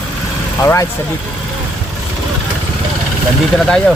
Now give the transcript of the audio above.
Alright, nandito na tayo.